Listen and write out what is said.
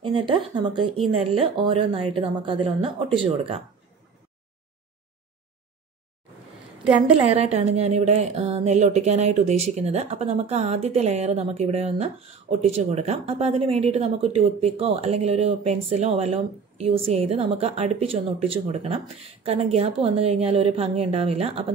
എന്നിട്ട് നമുക്ക് ഈ നെല്ല് ഓരോന്നായിട്ട് നമുക്കതിലൊന്ന് ഒട്ടിച്ചു കൊടുക്കാം. രണ്ട് ലെയറായിട്ടാണ് ഞാനിവിടെ നെല്ലൊട്ടിക്കാനായിട്ട് ഉദ്ദേശിക്കുന്നത്. അപ്പോൾ നമുക്ക് ആദ്യത്തെ ലെയർ നമുക്കിവിടെ ഒന്ന് ഒട്ടിച്ചു കൊടുക്കാം. അപ്പോൾ അതിന് വേണ്ടിയിട്ട് നമുക്ക് ടൂത്ത് പിക്കോ അല്ലെങ്കിൽ ഒരു പെൻസിലോ വല്ലതും യൂസ് ചെയ്ത് നമുക്ക് അടുപ്പിച്ചൊന്ന് ഒട്ടിച്ചു കൊടുക്കണം. കാരണം ഗ്യാപ്പ് വന്നു കഴിഞ്ഞാൽ ഒരു ഭംഗി ഉണ്ടാവില്ല. അപ്പം